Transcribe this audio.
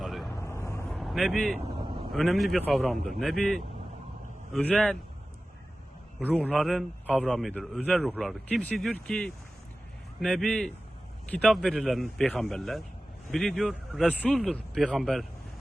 Nebi önemli bir kavramdır. Nebi özel ruhların kavramıdır. Özel ruhlardır. Kimisi diyor ki Nebi kitap verilen peygamberler. Biri diyor Resul'dür peygamber.